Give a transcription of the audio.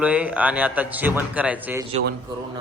आणि आता जेवण करायचंय. जेवण करून.